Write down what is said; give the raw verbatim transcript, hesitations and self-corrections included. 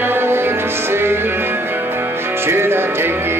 To see, should I take it?